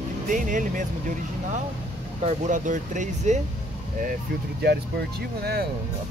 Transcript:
Tem nele mesmo de original, carburador 3Z, filtro de ar esportivo, né? A